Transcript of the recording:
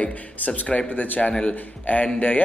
Subscribe to the channel, and yeah.